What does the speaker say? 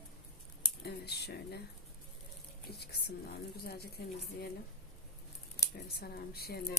Evet, şöyle iç kısımlarını güzelce temizleyelim. Böyle sararmış yerleri.